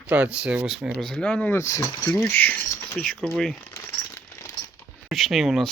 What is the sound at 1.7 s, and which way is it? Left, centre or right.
Speech, left.